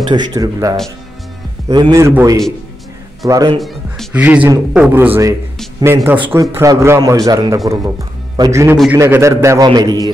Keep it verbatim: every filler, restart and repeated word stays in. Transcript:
Tökdürüblər. Ömür boyu bunların жизнь obrazı mentovskoy proqramma üzərində qurulub və günü bu günə qədər davam eləyir.